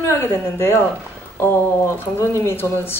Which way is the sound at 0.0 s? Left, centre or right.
Left.